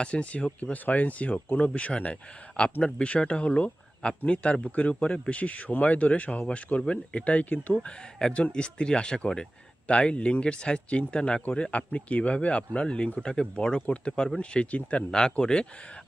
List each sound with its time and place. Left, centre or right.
0.0 s speech: left
15.1 s a man's voice: centre